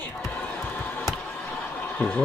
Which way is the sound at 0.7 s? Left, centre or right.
Left.